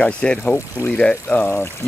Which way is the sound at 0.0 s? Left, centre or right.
Centre.